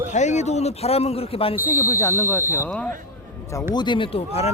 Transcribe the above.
다행히도 오늘 바람은 그렇게 많이 세게 불지 않는 것 같아요. 자, 오후 되면 또 바람.